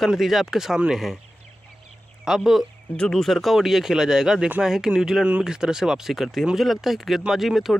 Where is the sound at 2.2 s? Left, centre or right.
Centre.